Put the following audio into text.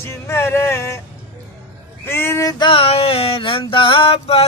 میرے پیر دا اے رہندا۔